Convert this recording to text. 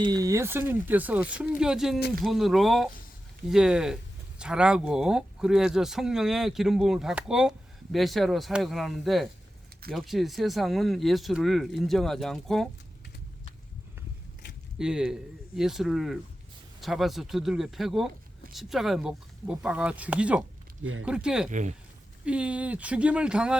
예수님께서 숨겨진 분으로 이제 자라고 그래서 성령의 기름 부음을 받고 메시아로 사역을 하는데 역시 세상은 예수를 인정하지 않고 예수를 잡아서 두들겨 패고 십자가에 못 박아 죽이죠. 예. 그렇게 이 죽임을 당한.